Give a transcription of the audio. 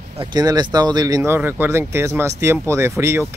Aquí en el estado de Illinois recuerden que es más tiempo de frío.